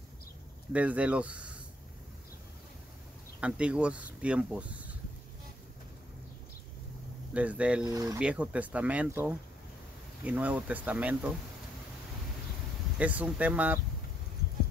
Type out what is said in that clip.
Desde los antiguos tiempos, desde el Viejo Testamento y Nuevo Testamento. Es un tema.